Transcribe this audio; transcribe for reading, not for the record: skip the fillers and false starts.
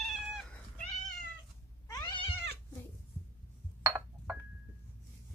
はい。